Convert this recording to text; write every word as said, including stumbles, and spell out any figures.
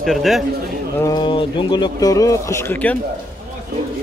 Дөңгөлөктөрү кышкы экен.